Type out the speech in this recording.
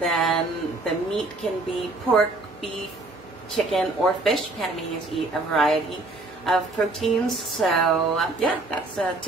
Then the meat can be pork, beef, chicken, or fish. Panamanians eat a variety of proteins. So yeah, that's a